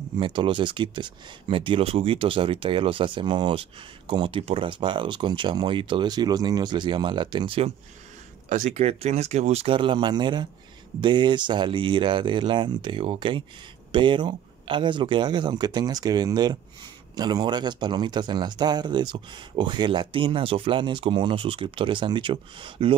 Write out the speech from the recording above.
Meto los esquites, metí los juguitos, ahorita ya los hacemos como tipo raspados con chamoy y todo eso, y los niños les llama la atención. Así que tienes que buscar la manera de salir adelante, ¿ok? Pero hagas lo que hagas, aunque tengas que vender, a lo mejor hagas palomitas en las tardes, o gelatinas o flanes, como unos suscriptores han dicho. Lo